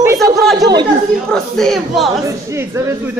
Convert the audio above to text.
Забрати, він просив вас. Подождіть, завезуть.